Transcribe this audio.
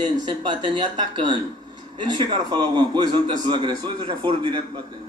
Sempre batendo e atacando. Eles chegaram a falar alguma coisa antes dessas agressões ou já foram direto batendo?